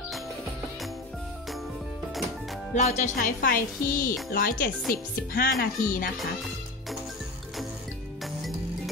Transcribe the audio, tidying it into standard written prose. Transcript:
เราจะใช้ไฟที่ 170 15 นาทีนะคะ